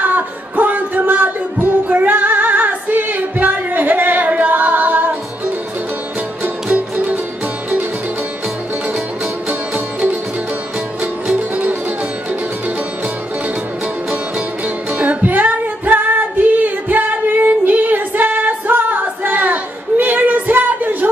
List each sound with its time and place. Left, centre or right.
0.0 s music: right
6.4 s music: right
9.5 s music: right
14.9 s music: right